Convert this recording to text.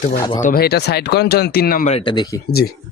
পারবো। তো ভাই এটা সাইড করেন, চলেন 3 নাম্বার এটা দেখি। জি।